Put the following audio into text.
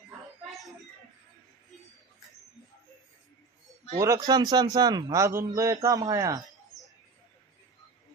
उरक सन सन सन, अजून लय काम हाया.